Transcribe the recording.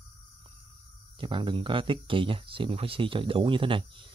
Các bạn đừng có tiếc chì nha, xi mình phải xi cho đủ như thế này.